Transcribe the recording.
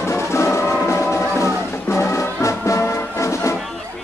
(no speech)